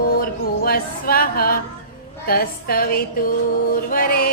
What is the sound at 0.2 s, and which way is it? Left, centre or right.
Music, left.